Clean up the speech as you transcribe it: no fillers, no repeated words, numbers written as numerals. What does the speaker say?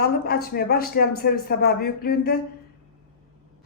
Alıp açmaya başlayalım servis tabağı büyüklüğünde.